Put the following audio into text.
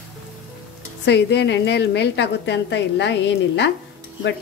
So ಇದೇನು ಎಣ್ಣೆಯಲ್ಲಿ melt ಆಗುತ್ತೆ ಅಂತ ಇಲ್ಲ, ಏನಿಲ್ಲ. ಬಟ್.